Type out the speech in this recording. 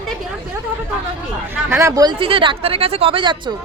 না না, বলছি যে ডাক্তারের কাছে কবে যাচ্ছ?